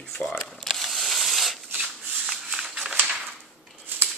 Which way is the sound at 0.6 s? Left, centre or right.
Centre.